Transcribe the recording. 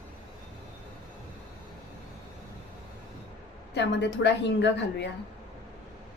त्यामध्ये थोडा हिंग घालूया.